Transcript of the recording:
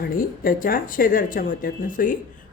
आणि त्याच्या शेजारच्या मोत्यातनं सुई.